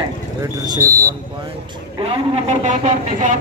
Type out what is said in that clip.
Raider shape 1 point. Ground number 2 पर।